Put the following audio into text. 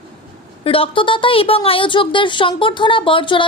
রক্তদাতা এবং আয়োজকদের সংবর্ধনা বড়জোড়া।